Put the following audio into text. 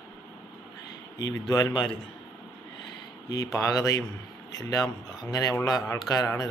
ഈ വിദ്വാൻമാർ, ഈ പാകതയും എല്ലാം അങ്ങനെയുള്ള ആൾക്കാരാണ്.